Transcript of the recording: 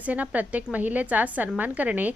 प्रत्येक महिलेचा सन्मान करणे.